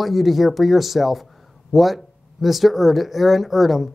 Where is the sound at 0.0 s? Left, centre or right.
Centre.